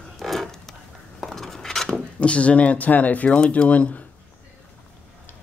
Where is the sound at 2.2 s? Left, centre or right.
Centre.